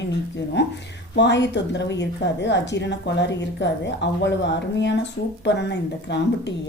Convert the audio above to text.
நீக்கிடும். வாயு தொந்தரவு இருக்காது, அஜீரண கோளாறு இருக்காது. அவ்வளவு அருமையான சூப்பரான இந்த கிராம்பு டீயை.